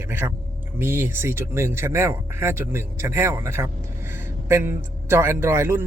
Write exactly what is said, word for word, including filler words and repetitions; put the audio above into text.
เห็นไหมครับ มี สี่จุดหนึ่ง Channel ห้าจุดหนึ่ง Channel นะครับ เป็นจอ Android รุ่น